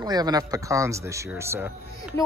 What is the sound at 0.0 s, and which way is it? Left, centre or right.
Speech, centre.